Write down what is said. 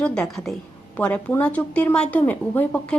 দেখা দেয়। পরে পুনা চুক্তির মাধ্যমে উভয় পক্ষের।